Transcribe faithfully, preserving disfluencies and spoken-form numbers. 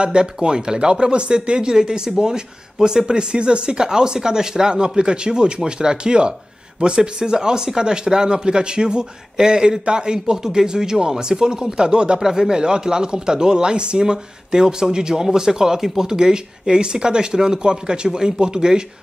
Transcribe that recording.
DAppCoin, tá legal? Para você ter direito a esse bônus, você precisa, se, ao se cadastrar no aplicativo, vou te mostrar aqui, ó. Você precisa, ao se cadastrar no aplicativo, é, ele tá em português o idioma. Se for no computador, dá para ver melhor que lá no computador, lá em cima, tem a opção de idioma, você coloca em português e aí se cadastrando com o aplicativo em português,